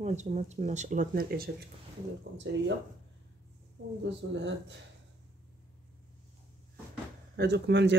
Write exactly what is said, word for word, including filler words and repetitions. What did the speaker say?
وأنتم نتمنى ان شاء الله تنال الإعجاب ديالكم حتى هي. وندوزو لهاد هادو كمام ديال.